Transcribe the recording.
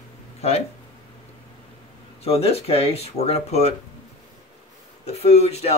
Okay? So in this case, we're going to put the foods down.